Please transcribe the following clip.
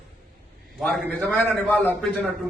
వారికి నిజమైన నివాళులు అర్పించినట్టు.